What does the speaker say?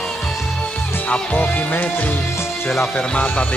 A pochi metri c'è la fermata dei